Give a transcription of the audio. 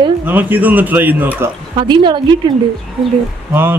നമുക്കിതൊന്ന് ട്രൈ ചെയ്ത് നോക്കാം. അതിൽ ഇളകിയിട്ടുണ്ട്. ആ.